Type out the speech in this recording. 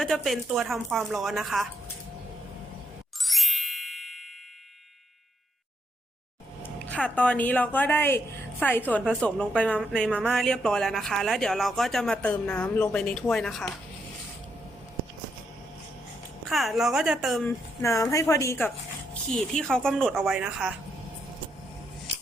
ก็จะเป็นตัวทำความร้อนนะคะ ค่ะตอนนี้เราก็ได้ใส่ส่วนผสมลงไปในมาม่าเรียบร้อยแล้วนะคะ แล้วเดี๋ยวเราก็จะมาเติมน้ำลงไปในถ้วยนะคะ ค่ะ เราก็จะเติมน้ำให้พอดีกับขีดที่เขากำหนดเอาไว้นะคะ